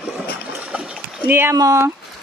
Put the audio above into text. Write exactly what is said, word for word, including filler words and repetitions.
Liamo.